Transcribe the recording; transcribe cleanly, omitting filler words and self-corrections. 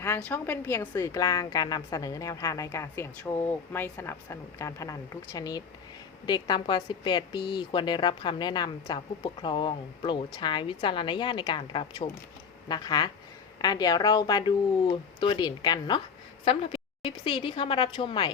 ทางช่องเป็นเพียงสื่อกลางการนำเสนอแนวทางในการเสี่ยงโชค ไม่สนับสนุนการพนันทุกชนิด เด็กต่ำกว่า 18 ปีควรได้รับคำแนะนำจากผู้ปกครอง โปรดใช้วิจารณญาณในการรับชมนะคะ เดี๋ยวเรามาดูตัวเด่นกันเนาะสำหรับพี่ซีที่เข้ามารับชมใหม่